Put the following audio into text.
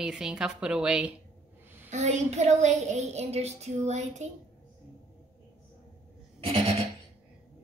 You think I've put away? You put away 8 and there's 2, I think.